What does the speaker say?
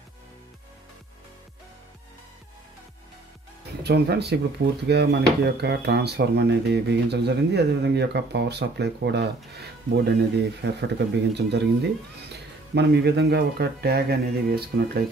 చూడండి ఫ్రెండ్స్, ఇప్పుడు పూర్తిగా మనకి యొక్క ట్రాన్స్ఫార్మర్ అనేది బిగించడం జరిగింది. అదేవిధంగా ఈ యొక్క పవర్ సప్లై కూడా బోర్డు అనేది పర్ఫెక్ట్గా బిగించడం జరిగింది. మనం ఈ విధంగా ఒక ట్యాగ్ అనేది వేసుకున్నట్లయితే.